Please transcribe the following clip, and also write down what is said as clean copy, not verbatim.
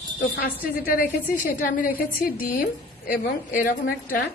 তো ফার্স্টে যেটা রেখেছি সেটা আমি রেখেছি ডিম এবং এরকম একটা।